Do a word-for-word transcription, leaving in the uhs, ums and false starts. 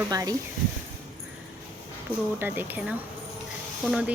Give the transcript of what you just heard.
বাড়ি, পুরোটা দেখে নাও। কোনো দিন।